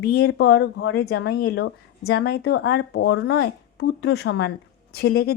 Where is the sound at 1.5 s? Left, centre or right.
Left.